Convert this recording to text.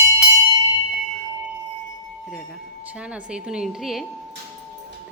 हे बघा, छान असं इथून एंट्री आहे.